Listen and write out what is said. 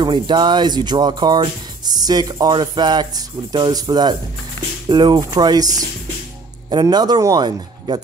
When he dies, you draw a card. Sick artifact, what it does for that low price. And another one. You got